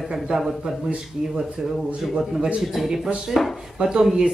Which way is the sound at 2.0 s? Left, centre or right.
Centre.